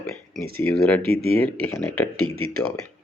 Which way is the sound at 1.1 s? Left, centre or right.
Right.